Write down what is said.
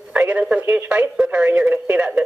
I get in some huge fights with her, and you're going to see that this